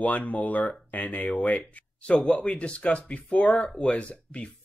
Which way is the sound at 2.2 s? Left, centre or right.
Left.